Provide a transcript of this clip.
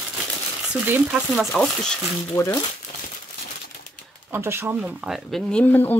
zu dem passen, was ausgeschrieben wurde. Und da schauen wir mal. Wir nehmen